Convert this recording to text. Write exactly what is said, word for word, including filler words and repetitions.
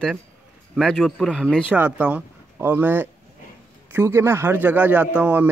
है। मैं जोधपुर हमेशा आता हूँ और मैं क्योंकि मैं हर जगह जाता हूँ और।